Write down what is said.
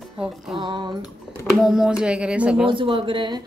हो का? मोमोज वगैरे सगळं. मोमोज वगैरे.